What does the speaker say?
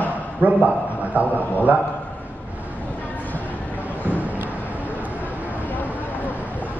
Rumba 同埋鬥牛舞啦。